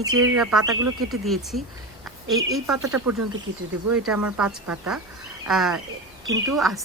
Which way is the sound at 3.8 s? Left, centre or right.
Right.